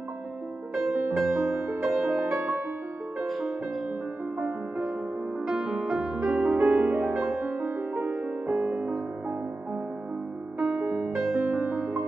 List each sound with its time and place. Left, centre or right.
0.7 s music: centre
3.3 s music: centre
4.4 s music: centre
7.2 s music: centre
7.9 s music: right
8.5 s music: right
11.2 s music: centre